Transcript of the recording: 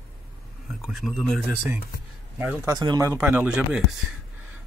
Continua dando erro de ECM. Mas não tá acendendo mais no painel de ABS.